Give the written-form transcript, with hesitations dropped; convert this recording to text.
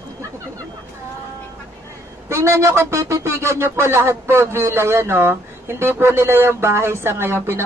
Tingnan nyo kung tititigan nyo po lahat po, villa yan, oh. Hindi po nila yung bahay sa ngayon.